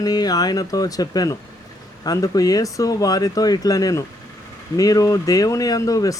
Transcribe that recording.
ఆయనతో చెప్పెను. అందుకు యేసు వారితో ఇట్లనెను, మీరు దేవుని యందు.